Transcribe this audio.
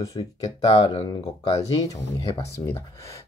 수 있겠다라는 것까지 정리해 봤습니다.